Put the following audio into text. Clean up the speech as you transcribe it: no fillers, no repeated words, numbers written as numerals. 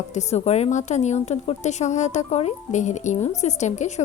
রক্তে সুগারের মাত্রা নিয়ন্ত্রণ করতে সহায়তা করে, দেহের ইমিউন সিস্টেমকে।